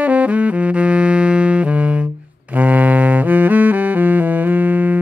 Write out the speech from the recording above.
(no speech)